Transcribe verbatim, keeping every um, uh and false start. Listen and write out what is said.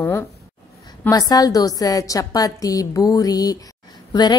மசால் dosa, chapati, puri, variety.